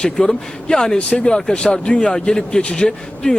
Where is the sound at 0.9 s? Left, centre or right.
Left.